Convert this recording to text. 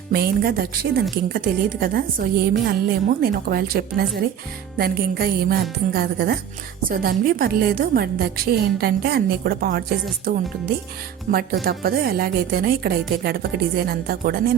మెయిన్గా దక్షి దానికి ఇంకా తెలియదు కదా, సో ఏమీ అనలేము. నేను ఒకవేళ చెప్పినా సరే దానికి ఇంకా ఏమీ అర్థం కాదు కదా. సో ధన్వి పర్లేదు, బట్ దక్షి ఏంటంటే అన్నీ కూడా పాడు చేసేస్తూ ఉంటుంది. బట్ తప్పదు, ఎలాగైతేనో ఇక్కడైతే గడపకి డిజైన్ అంతా కూడా నేను